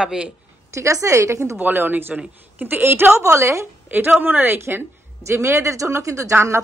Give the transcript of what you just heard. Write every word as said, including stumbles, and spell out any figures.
যাবে, ঠিক আছে, এটা কিন্তু বলে অনেকজনে। কিন্তু এইটাও বলে, এটাও মনে রাখেন যে মেয়েদের জন্য কিন্তু জান্নাত।